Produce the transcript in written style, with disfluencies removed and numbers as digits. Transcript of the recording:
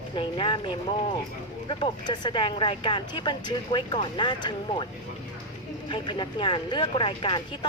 ในหน้า Memo ระบบจะแสดงรายการที่บันทึกไว้ก่อนหน้าทั้งหมด ให้พนักงานเลือกรายการที่ต้อง